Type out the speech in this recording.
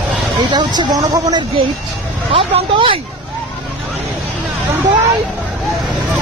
এইটা হচ্ছে গণভবনের গেট। আর প্রান্ত ভাই, প্রান্ত ভাই।